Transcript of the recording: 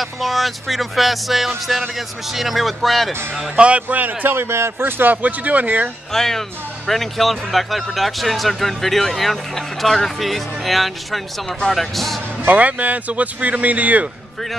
Lawrence, FreedomFest, Salem, standing against the machine. I'm here with Brandon. All right, Brandon, tell me, man, first off, what you doing here? I am Brandon Killen from Backlight Productions. I'm doing video and photography and just trying to sell my products. All right, man, so what's freedom mean to you? Freedom.